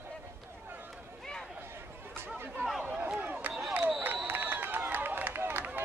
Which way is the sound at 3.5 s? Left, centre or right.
Centre.